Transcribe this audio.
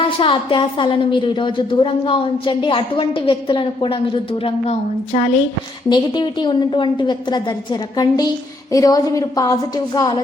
అత్యాశాలను మీరు ఈరోజు దూరంగా ఉంచండి. అటువంటి వ్యక్తులను కూడా మీరు దూరంగా ఉంచాలి. నెగిటివిటీ ఉన్నటువంటి వ్యక్తుల దరిచేరకండి. ఈరోజు మీరు పాజిటివ్గా.